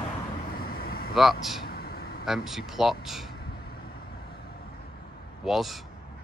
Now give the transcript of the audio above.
That empty plot was.